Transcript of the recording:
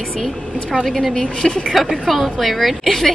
It's probably gonna be Coca-Cola flavored. They